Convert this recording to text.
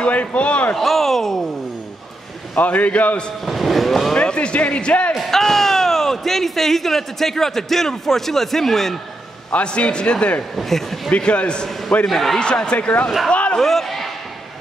A4. Oh. Oh, here he goes. Vintage Danny J. Oh, Danny said he's gonna have to take her out to dinner before she lets him win. I see what you did there. Because, wait a minute, he's trying to take her out. What?